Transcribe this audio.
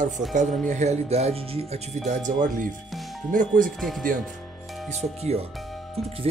Focado na minha realidade de atividades ao ar livre. Primeira coisa que tem aqui dentro, isso aqui, ó. Tudo que